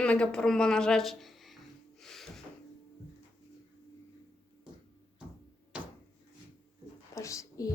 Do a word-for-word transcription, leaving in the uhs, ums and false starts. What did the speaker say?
Mega porąbana rzecz. Patrz i.